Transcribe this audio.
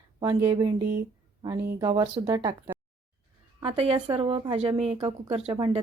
वांगे, भेंडी आणि गवारसुद्धा टाकतात. आता या सर्व भाज्या मी एका कुकरच्या भांड्यात.